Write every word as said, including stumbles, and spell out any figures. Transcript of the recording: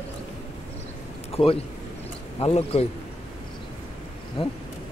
কই আল্লাহ কই? হ্যাঁ।